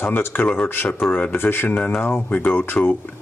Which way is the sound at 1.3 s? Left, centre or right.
Left.